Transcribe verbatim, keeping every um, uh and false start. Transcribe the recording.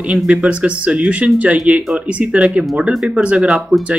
इन papers का solution चाहिए और इसी तरह के मॉडल पेपर्स अगर आपको चाहिए।